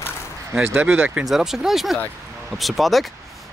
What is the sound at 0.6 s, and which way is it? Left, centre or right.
Speech, centre.